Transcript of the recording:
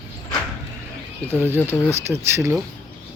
ভিতরে যত ওয়েস্টেজ ছিল।